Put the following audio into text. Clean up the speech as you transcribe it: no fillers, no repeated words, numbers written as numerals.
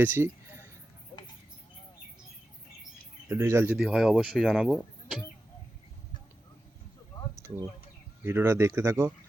Result যদি হয় অবশ্যই জানাবো। তো ভিডিওটা দেখতে থাকো।